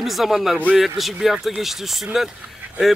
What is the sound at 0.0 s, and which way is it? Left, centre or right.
Speech, centre.